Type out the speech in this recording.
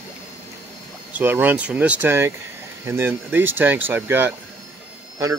So it runs from this tank, and then these tanks I've got 100